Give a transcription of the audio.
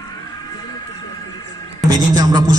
বেদিতে আমরা।